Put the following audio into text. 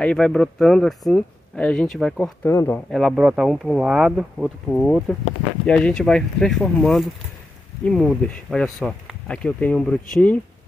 Aí vai brotando assim, aí a gente vai cortando, ó. Ela brota um para um lado, outro para o outro, e a gente vai transformando em mudas. Olha só, aqui eu tenho um brotinho.